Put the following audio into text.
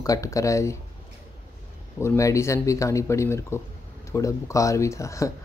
Cut कराया जी, और medicine भी खानी पड़ी मेरे को, थोड़ा बुखार भी था।